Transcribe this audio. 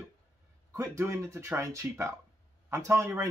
Quit doing it to try and cheap out. I'm telling you right